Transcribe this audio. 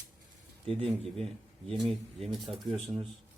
Dediğim gibi yemi takıyorsunuz.